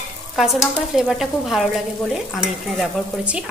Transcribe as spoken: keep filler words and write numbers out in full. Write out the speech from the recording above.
কাঁচা লঙ্কার ফ্লেভারটা খুব ভালো লাগে বলে আমি এখানে ব্যবহার করেছি।